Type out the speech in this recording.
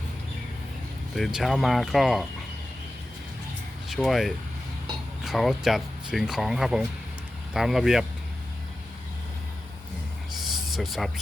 ตื่นเช้ามาก็ ช่วย เขาจัดสิ่งของครับผม ตามระเบียบ สับ